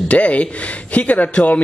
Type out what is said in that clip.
Today, he could have told me.